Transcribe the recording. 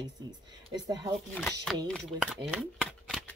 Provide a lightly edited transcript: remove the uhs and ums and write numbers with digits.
Pisces, is to help you change within.